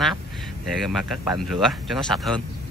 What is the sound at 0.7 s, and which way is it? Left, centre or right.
Speech, centre.